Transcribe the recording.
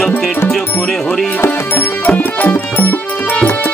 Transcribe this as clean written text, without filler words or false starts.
তেজ্য করে হরি।